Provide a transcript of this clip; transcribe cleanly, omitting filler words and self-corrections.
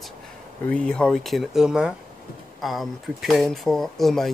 Hurricane Irma. Preparing for Irma.